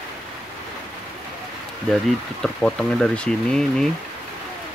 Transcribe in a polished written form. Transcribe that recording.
Jadi itu terpotongnya dari sini nih.